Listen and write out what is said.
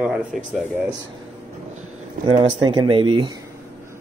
How to fix that, guys. And then I was thinking maybe.